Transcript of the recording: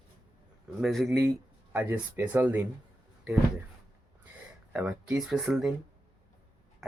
Basically আজ special দিন, ঠিক আছে? এবার কী স্পেশাল দিন?